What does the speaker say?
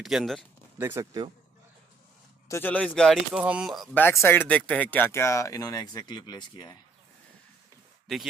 के अंदर देख सकते हो। तो चलो इस गाड़ी को हम बैक साइड देखते हैं क्या क्या इन्होंने एग्जैक्टली प्लेस किया है। देखिए।